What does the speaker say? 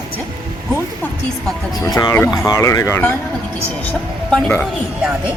Gold purchase പദ്ധതി reception ഹാളാണ് കാണുന്നത്. കാലാവധിക്ക് ശേഷം പണിക്കൂലിയില്ലാതെ.